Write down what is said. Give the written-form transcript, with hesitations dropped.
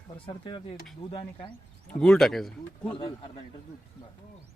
बरं सर, ते दूध आणि काय? गूळ टाकायचं. अर्धा लिटर दूध.